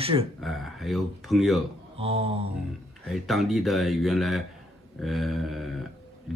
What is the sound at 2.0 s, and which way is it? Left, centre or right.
Speech, right.